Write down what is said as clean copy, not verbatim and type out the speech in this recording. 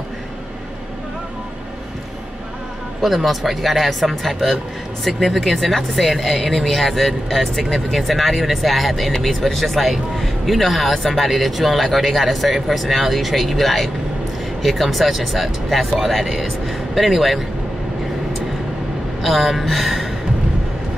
For the most part, you got to have some type of significance. And not to say an enemy has a significance, and not even to say I have enemies, but it's just like, you know how somebody that you don't like or they got a certain personality trait, you be like, here comes such and such. That's all that is. But anyway,